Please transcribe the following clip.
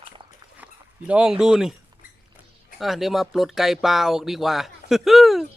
พี่น้องดูนี่ อ่ะเดี๋ยวมาปลดไก่ปลาออกดีกว่า